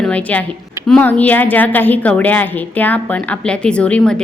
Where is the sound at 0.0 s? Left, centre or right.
Centre.